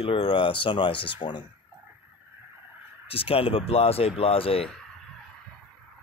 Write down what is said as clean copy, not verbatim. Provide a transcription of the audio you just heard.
Sunrise this morning. Just kind of a blase blase.